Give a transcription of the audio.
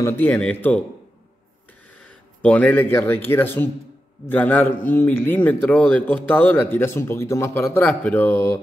No tiene esto. Ponele que requieras ganar un milímetro de costado, la tirás un poquito más para atrás, pero.